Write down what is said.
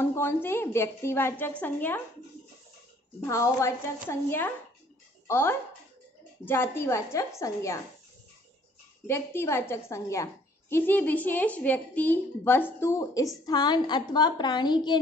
कौन से? व्यक्तिवाचक संज्ञा, भाववाचक संज्ञा और जातिवाचक संज्ञा। व्यक्तिवाचक संज्ञा किसी विशेष व्यक्ति, वस्तु, स्थान अथवा प्राणी के।